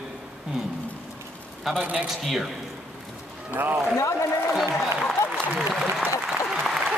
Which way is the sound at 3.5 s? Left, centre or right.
Right.